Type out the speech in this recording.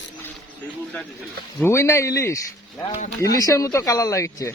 রুই না ইলিশ? ইলিশের মতো কালার লাগছে।